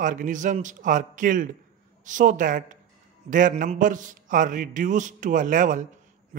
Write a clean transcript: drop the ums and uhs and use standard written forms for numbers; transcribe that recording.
Organisms are killed so that their numbers are reduced to a level.